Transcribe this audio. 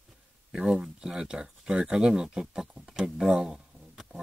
Его, это, кто экономил, тот брал.